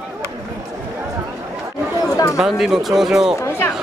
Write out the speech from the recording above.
万里の長城。